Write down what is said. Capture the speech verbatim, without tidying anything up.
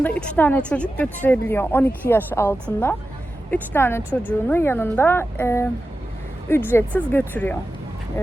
üç tane çocuk götürebiliyor on iki yaş altında. üç tane çocuğunu yanında e, ücretsiz götürüyor.